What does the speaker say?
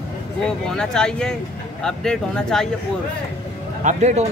वो होना चाहिए, अपडेट होना चाहिए कोर्स। अपडेट होना।